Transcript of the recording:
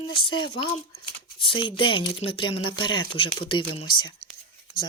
Несе вам цей день? От ми прямо наперед уже подивимося.